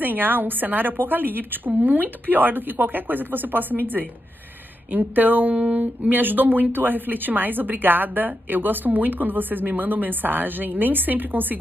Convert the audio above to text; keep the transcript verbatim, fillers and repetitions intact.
Desenhar um cenário apocalíptico muito pior do que qualquer coisa que você possa me dizer. Então, me ajudou muito a refletir mais, obrigada. Eu gosto muito quando vocês me mandam mensagem, nem sempre consigo.